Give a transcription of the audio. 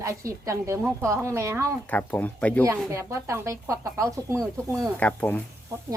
อาชีพดั้งเดิมของพ่อของแม่เฮา ครับผมประยุกต์ เลี้ยงแบบว่าต้องไปควักกระเป๋าทุกมือทุกมือ ครับผม อด